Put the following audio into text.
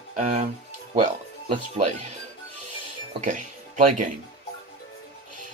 Well, let's play. Okay, play game.